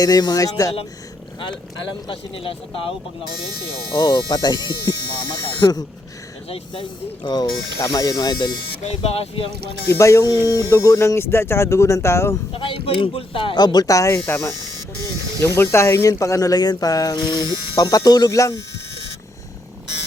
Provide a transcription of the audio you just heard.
Na yung mga isda. Alam kasi nila sa tao pag nakuryente, oh, Oo, patay. Mamamatay. Pero sa isda hindi. Oo, tama yun mga idol. Iba-iba kasi ang kuwan ng Iba yung dugo ng isda tsaka dugo ng tao. Saka iba yung voltahe. Oh, voltahe, tama. Kuryente. Yung voltahe niyan, pang ano lang yan, pampatulog lang.